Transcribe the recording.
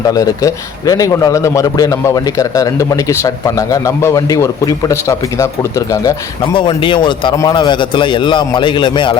இருக்குது. ரேணிகுண்டாலேருந்து மறுபடியும் நம்ம வண்டி கரெக்டாக 2 மணிக்கு ஸ்டார்ட் பண்ணாங்க. நம்ம வண்டி ஒரு குறிப்பிட்ட ஸ்டாப்பிங் தான் கொடுத்துருக்காங்க. நம்ம வண்டியும் ஒரு தரமான வேகத்தில் எல்லா மலைகளுமே.